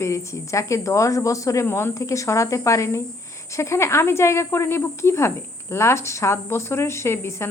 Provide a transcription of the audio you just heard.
পেরেছি, যাকে 10 বছরে মন থেকে সরাতে পারেনি, সেখানে আমি জায়গা করে নেব কিভাবে? লাস্ট 7 বছরের সে বিছানা।